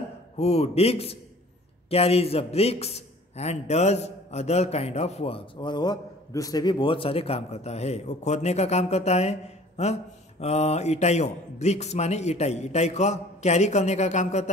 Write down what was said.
Who digs, carries bricks and does other kind of work. और वो दूसरे भी बहुत सारे काम करता है। वो खोदने का काम करता है, हाँ, इटाइयों, ब्रिक्स माने इटाई, इटाई का कैरी करने का काम करता।